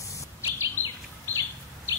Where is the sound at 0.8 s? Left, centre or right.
Left.